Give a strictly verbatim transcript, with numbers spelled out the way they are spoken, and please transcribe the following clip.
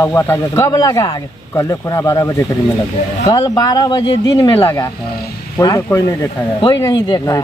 हुआ था। कब लगा आग? कल खुना बारह बजे करीब में लग गया। कल बारह बजे दिन में लगा। हाँ, कोई तो कोई नहीं देखा है। कोई नहीं देखा।